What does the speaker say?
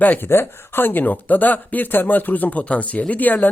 Belki de hangi noktada bir termal turizm potansiyeli.